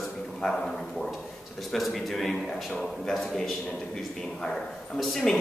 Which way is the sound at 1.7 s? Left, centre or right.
Centre.